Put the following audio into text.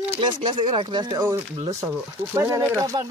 Kles, kles, ira, kles, oh, belus aku.